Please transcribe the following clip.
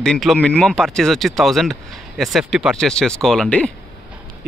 దీంట్లో minimum purchase వచ్చి 1000 SFT purchase చేసుకోవాలండి.